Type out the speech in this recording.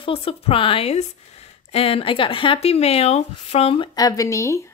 Surprise. And I got happy mail from Ebony.